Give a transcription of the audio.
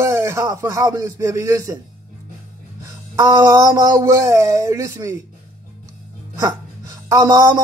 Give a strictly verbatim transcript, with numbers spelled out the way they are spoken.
Huh, from happiness, baby, listen. I'm on my way. Listen to me. Huh. I'm on my